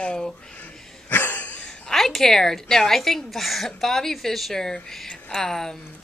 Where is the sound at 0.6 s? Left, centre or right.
Left.